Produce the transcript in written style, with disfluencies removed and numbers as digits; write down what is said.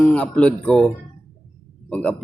Upload ko, mag